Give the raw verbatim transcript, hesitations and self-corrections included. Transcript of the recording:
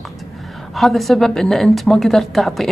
هذا سبب أن أنت ما قدرت تعطي.